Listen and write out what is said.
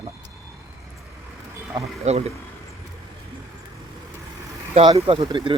ആ, അതുകൊണ്ട് താലൂക്ക് ആശുപത്രി.